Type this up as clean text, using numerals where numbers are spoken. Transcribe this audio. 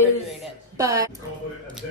But.